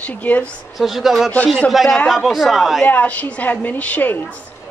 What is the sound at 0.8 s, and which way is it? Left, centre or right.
Speech, centre.